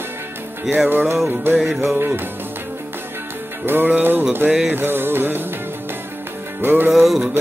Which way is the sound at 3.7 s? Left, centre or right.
Right.